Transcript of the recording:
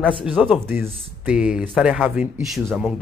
As a result of this, they started having issues among